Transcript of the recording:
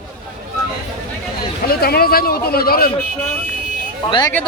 খালি ক্যামেরা চাইলে হতো না, ধরেন। ব্যাগে।